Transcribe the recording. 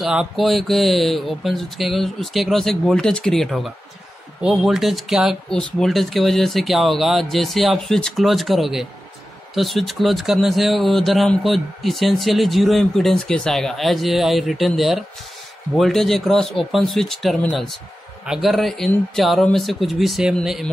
आपको एक open switch के उसके अक्रॉस एक वोल्टेज क्रिएट होगा। वो वोल्टेज क्या, उस वोल्टेज की वजह से क्या होगा, जैसे आप स्विच क्लोज करोगे तो स्विच क्लोज करने से उधर हमको essentially zero impedance case आएगा। As I written there, voltage across open switch terminals. अगर इन चारों में से कुछ भी सेम नहीं।